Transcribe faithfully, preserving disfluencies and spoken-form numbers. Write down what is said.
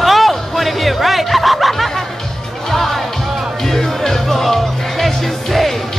Oh, point of view, right. Beautiful, can't you see?